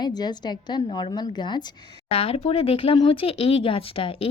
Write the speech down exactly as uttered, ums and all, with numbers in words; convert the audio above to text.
Just একটা normal গাছ। তারপরে দেখলাম হচ্ছে এই গাছটা। এই।